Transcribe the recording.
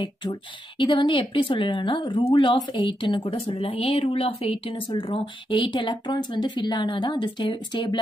Rule. இதை வந்து எப்படி சொல்லலாம்னா ரூல் ஆஃப் எயிட்னு கூட சொல்லலாம். ஏன் ரூல் ஆஃப் எயிட்னு சொல்கிறோம்? 8 எலக்ட்ரான்ஸ் வந்து ஃபில் ஆனாதான் அது ஸ்டேபிளாக.